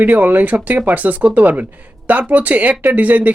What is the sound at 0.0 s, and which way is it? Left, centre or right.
Speech, right.